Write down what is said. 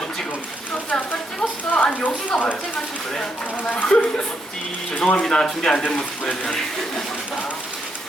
못 찍음. 저기 아까 찍었어. 아니 여기가 못 찍으셨어요. 정말. 죄송합니다. 준비 안 된 모습 보여드려서.